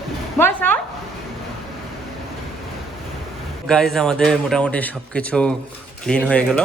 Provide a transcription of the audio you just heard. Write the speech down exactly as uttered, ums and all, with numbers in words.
Guys, আমাদের মোটামুটি সব কিছু ক্লিন হয়ে গেল।